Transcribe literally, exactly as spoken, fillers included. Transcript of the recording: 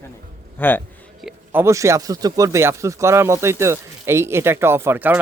হ্যাঁ, অবশ্যই আফসোস তো করবেই, আফসোস করার মতোই তো এই এটা একটা অফার, কারণ।